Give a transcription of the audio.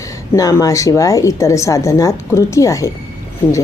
नामाशिवाय इतर साधनात कृती आहे. म्हणजे.